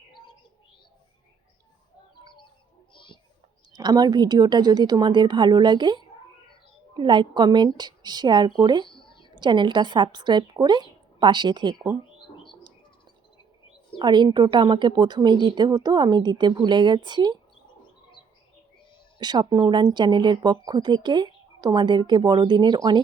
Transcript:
আমার ভিডিওটা যদি তোমাদের ভালো লাগে, like, comment, share করে চ্যানেলটা সাবস্ক্রাইব করে পাশে থেকো। আর ইন্ট্রোটা আমাকে প্রথমেই দিতে হতো, আমি দিতে ভুলে গেছি। স্বপ্ন উড়ান চ্যানেলের পক্ষ থেকে তোমাদেরকে বড়দিনের অনেক।